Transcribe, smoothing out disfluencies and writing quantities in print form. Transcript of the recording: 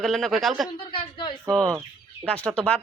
গেলে না কই কালকে। সুন্দর গাছ। ও গাছটা তো।